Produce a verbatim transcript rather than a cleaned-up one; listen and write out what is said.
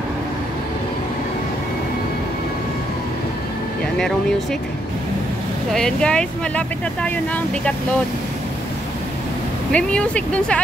Yan, merong music. So, ayan guys, malapit na tayo ng Decathlon. May music dun sa